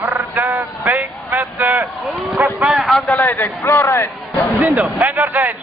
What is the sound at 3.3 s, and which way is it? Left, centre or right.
Speech, left.